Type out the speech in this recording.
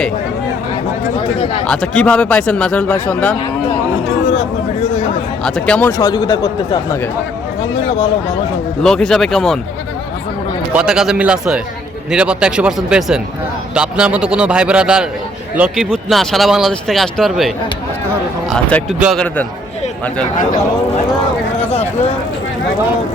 আচ্ছা, কিভাবে পাইছেন মাজারুল ভাই সন্ধান? আচ্ছা, কেমন সহযোগিতা করতেছে আপনাকে? আলহামদুলিল্লাহ ভালো, ভালো সহযোগিতা। লোক হিসাবে কেমন? কথা কাজে মিল আছে? নিরাপত্তা 100% পেয়েছেন তো? আপনার মতো কোনো ভাই ব্রাদার লক্ষ্মীপুর না সারা বাংলাদেশ থেকে আসতে পারবে? আচ্ছা, একটু দোয়া করে দেন মাজারুল। ওনার কাছে আসলে ভালো।